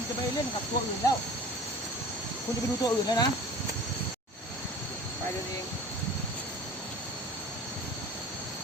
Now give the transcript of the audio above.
จะไปเล่นกับตัวอื่นแล้ว คุณจะไปดูตัวอื่นแล้วนะ ไปเดินเอง